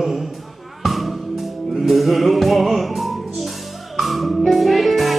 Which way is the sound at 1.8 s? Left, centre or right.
Centre.